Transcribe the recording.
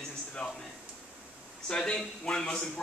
Business development. So I think one of the most important